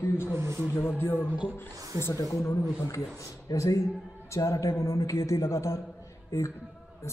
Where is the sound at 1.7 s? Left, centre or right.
Right.